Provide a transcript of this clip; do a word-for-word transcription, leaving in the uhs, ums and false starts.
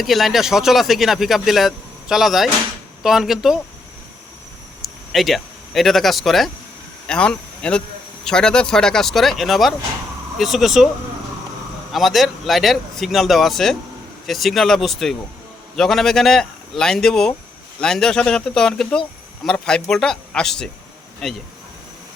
কি লাইনটা সচল আছে কিনা, পিক আপ দিলে চলা যায়, তখন কিন্তু এইটা এটাতে কাজ করে। এখন এন ছয়টাতে ছয়টা কাজ করে। এন আবার কিছু কিছু আমাদের লাইটের সিগন্যাল দেওয়া আছে, সেই সিগন্যালটা বুঝতে হইব। যখন আমি এখানে লাইন দেব, লাইন দেওয়ার সাথে সাথে তখন কিন্তু আমার ফাইভ ভোল্টটা আসছে, এই যে।